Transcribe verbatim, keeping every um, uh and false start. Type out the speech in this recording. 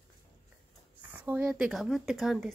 そうやってガブって噛んで。